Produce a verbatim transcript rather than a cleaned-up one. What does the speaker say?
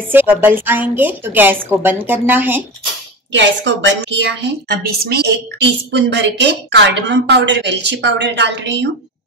से बबल्स आएंगे तो गैस को बंद करना है। गैस को बंद किया है। अब इसमें एक टीस्पून भर के कार्डमम पाउडर, इलायची पाउडर डाल रही हूँ।